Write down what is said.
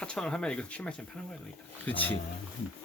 4,000원 하면 이거 7만 원 파는 거야 그러니까. 그렇지.